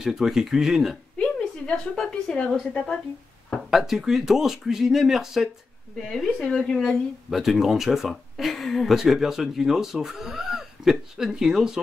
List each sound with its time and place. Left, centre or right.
0.0 s speech: centre
1.2 s a woman's voice: centre
3.7 s speech: centre
6.1 s speech: centre
7.2 s speech: centre